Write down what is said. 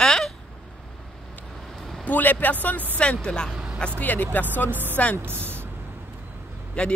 Hein? Pour les personnes saintes là, parce qu'il y a des personnes saintes. Il y a des